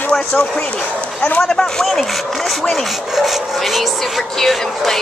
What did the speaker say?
You are so pretty. And what about Winnie? Miss Winnie? Winnie's super cute and plays.